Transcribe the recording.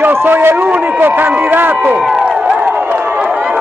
Yo soy el único candidato.